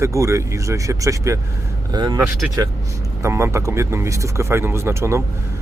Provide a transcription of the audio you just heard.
Te góry i że się prześpię na szczycie. Tam mam taką jedną miejscówkę fajną oznaczoną.